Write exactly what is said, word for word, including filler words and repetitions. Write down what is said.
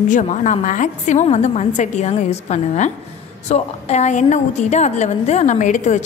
கொஞ்சமாக நான் மேக்ஸிமம் வந்து மண் சட்டி தாங்க யூஸ் பண்ணுவேன். ஸோ எண்ணெய் ஊற்றிட்டு அதில் வந்து நம்ம எடுத்து வச்சு.